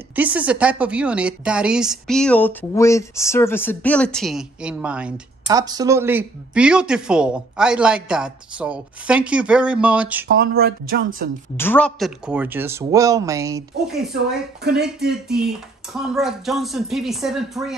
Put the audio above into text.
This is a type of unit that is built with serviceability in mind. Absolutely beautiful. I like that. So thank you very much, Conrad Johnson. Drop dead gorgeous, well made. Okay, so I connected the Conrad Johnson PB7 pre.